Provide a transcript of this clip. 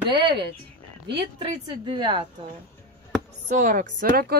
9 від 39-го, 40, 41.